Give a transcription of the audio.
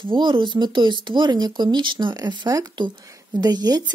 Твору з метою створення комічного ефекту вдається.